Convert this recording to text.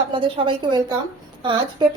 আপনাদের সবাইকে welcome. আজ পেঁপে।